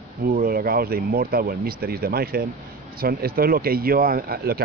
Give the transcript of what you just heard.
Puro Chaos de Immortal o el Mysteries de Mayhem. Esto es lo que a